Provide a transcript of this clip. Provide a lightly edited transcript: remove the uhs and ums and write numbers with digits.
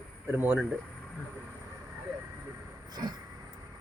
ഒരു മോനുണ്ട്.